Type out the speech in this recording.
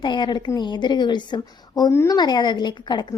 തയ്യാറെടുക്കുന്ന ഏതൊരു ഗേൾസും ഒന്നും അറിയാതെ അതിലേക്ക് കടക്കുന്ന.